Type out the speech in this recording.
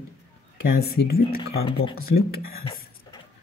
Acid with carboxylic acid.